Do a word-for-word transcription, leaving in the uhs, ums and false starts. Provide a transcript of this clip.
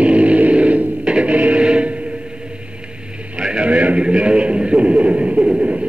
I have I am an American citizen.